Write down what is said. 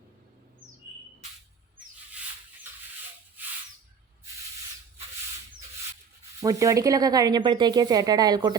മുറ്റമടിക്കലൊക്കെ കഴിഞ്ഞപ്പോഴത്തേക്ക് ചേട്ടയുടെ അയൽക്കൂട്ട.